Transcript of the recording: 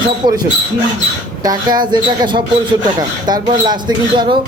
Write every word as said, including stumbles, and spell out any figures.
সব পরিশোধ টাকা, যে টাকা সব পরিশোধ টাকা। তারপর লাস্টে কিন্তু আরও।